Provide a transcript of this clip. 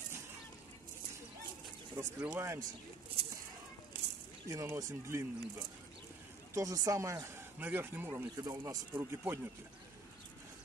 Раскрываемся и наносим длинный удар. То же самое на верхнем уровне, когда у нас руки подняты.